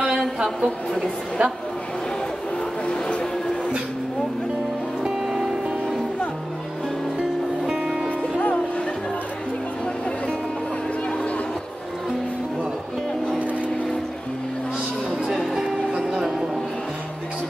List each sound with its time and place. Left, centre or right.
1.4 s a woman's voice: right
2.9 s music: left
5.3 s music: centre
7.2 s music: right
15.5 s music: centre